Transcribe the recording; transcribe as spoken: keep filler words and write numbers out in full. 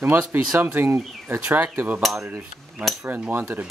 There must be something attractive about it if my friend wanted to.